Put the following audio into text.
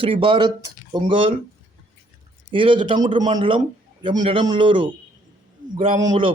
శ్రీ భారత్ ఒంగోలు. ఈరోజు టంగుటూరు మండలం నిడమలూరు గ్రామంలో.